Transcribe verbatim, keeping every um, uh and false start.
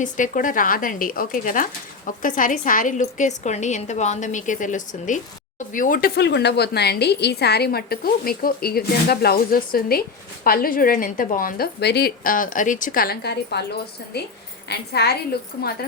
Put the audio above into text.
Mistake కూడా రాదండి. Okay కదా? ఒక్కసారి శారీ లుక్ వేసుకోండి, ఎంత బాగుందో మీకే తెలుస్తుంది. బ్యూటిఫుల్గా ఉండబోతున్నాయండి ఈ శారీ మట్టుకు. మీకు ఈ విధంగా బ్లౌజ్ వస్తుంది. పళ్ళు చూడండి ఎంత బాగుందో. వెరీ రిచ్ కలంకారీ పళ్ళు వస్తుంది. అండ్ శారీ లుక్ మాత్రం.